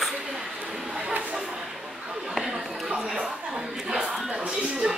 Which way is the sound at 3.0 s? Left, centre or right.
Centre.